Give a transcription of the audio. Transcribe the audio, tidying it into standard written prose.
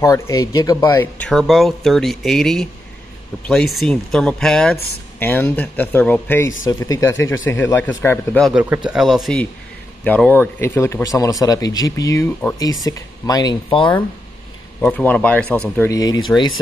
Part a Gigabyte Turbo 3080, replacing the thermal pads and the thermal paste. So if you think that's interesting, hit like, subscribe, hit the bell, go to cryptollc.org if you're looking for someone to set up a GPU or ASIC mining farm, or if you want to buy yourself some 3080s or